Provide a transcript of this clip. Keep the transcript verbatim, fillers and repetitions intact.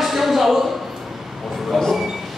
Temos a outra. Por favor.